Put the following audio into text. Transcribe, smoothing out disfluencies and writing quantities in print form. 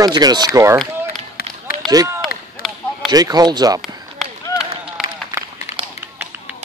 Runs are going to score. Jake holds up.